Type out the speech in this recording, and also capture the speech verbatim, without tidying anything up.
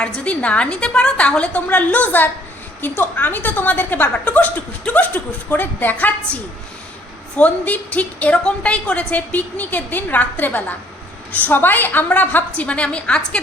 আর যদি না নিতে পারো তাহলে তোমরা লুজার। কিন্তু আমি তো তোমাদেরকে বারবার টুকুস টুকুস টুকুস টুকুস করে দেখাচ্ছি। ফন্দীপ ঠিক এরকমটাই করেছে পিকনিকের দিন রাত্রেবেলা। সবাই আমরা ভাবছি, মানে আমি আজকে।